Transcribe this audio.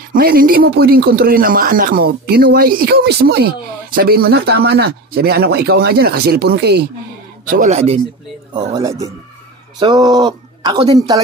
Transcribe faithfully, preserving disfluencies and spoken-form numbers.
Ngayon, hindi mo pwedeng kontrolin ang mga anak mo. You know why? Ikaw mismo eh. Sabihin mo, nak, tama na. Sabihin, ano kung ikaw nga dyan, nakasilpon ka eh. So, wala din. Oh, wala din. So, ako din talaga.